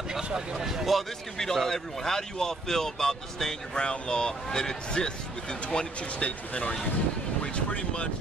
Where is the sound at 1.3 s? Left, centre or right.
Centre.